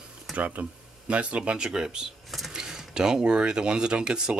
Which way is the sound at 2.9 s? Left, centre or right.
Centre.